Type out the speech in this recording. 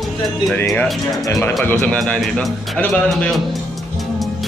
Dali nga. Ayan, makipag-usap nga tayo dito. Ano ba yun?